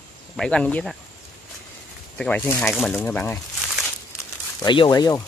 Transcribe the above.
Bẫy của anh dưới đó. Cái bẫy thứ hai của mình luôn các bạn ơi. Quậy vô, quậy vô.